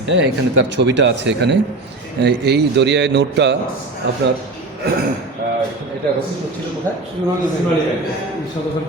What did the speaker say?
হ্যাঁ, এখানে তার ছবিটা আছে এখানে। এই দরিয়ায় নূরটা আপনার এটা রচিত ছিল কোথায়? সদর।